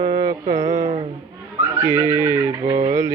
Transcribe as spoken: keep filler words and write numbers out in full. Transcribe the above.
কে বলে।